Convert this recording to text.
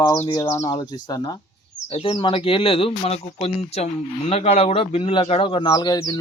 బాగుంది కదా అని ఆలోచిస్తాను. అయితే మనకి ఏం లేదు, మనకు కొంచెం ఉన్న కాడ కూడా బిన్నుల కాడ ఒక 4-5 బిన్నులు.